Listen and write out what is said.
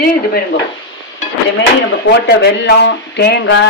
இது பாருங்க, இந்த மாதிரி நம்ம போட்ட வெல்லம், தேங்காய்.